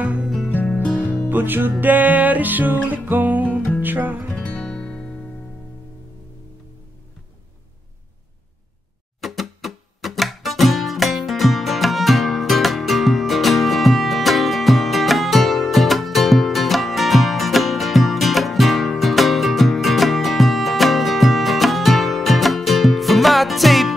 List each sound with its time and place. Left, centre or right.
0.0 s music: right
1.3 s music: right
4.3 s music: left
9.2 s music: centre